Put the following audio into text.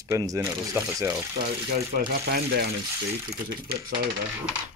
Spins, then it'll stop itself. So it goes both up and down in speed because it flips over.